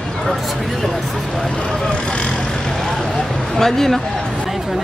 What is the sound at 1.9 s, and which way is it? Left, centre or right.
Speech, left.